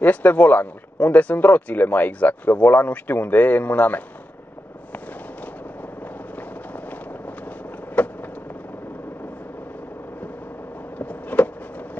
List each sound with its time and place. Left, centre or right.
0.0 s speech: left
4.9 s fireworks: left
11.0 s a sound: left